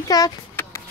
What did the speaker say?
Tak.